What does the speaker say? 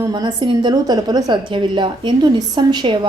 ಮನಸ್ಸಿನಿಂದಲೂ ತಲುಪಲು ಸಾಧ್ಯವಿಲ್ಲ ಎಂದು ನಿಸ್ಸಂಶಯವಾಗಿ.